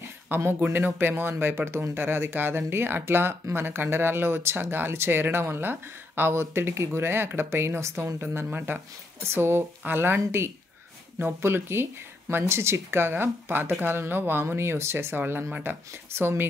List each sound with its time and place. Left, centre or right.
0.6 s speech: right
9.2 s speech: right